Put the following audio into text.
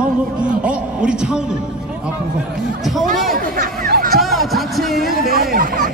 차은우? 우리 차은우. 앞으로 차은우! 자, 자칭, 네.